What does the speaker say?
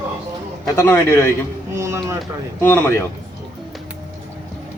എത്രണ്ണം വേണ്ടി വരുമായിരിക്കും? മൂന്നെണ്ണം ഇട്ടാൽ മതി. മൂന്നെണ്ണം മതിയാവും.